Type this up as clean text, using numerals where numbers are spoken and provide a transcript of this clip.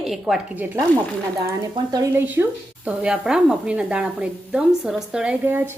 એક વાટકી જેટલા મગફળીના દાણાને પણ તળી લઈશું. તો હવે આપણા મગફળીના દાણા પણ એકદમ સરસ તળાઈ ગયા છે.